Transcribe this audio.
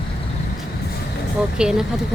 โอเคนะคะทุกคน